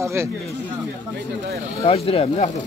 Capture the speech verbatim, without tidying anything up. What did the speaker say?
غير اش دراهم ناخذ.